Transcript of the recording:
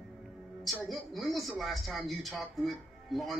Sir, when was the last time you talked with law